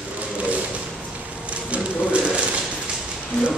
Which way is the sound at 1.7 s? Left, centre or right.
Right.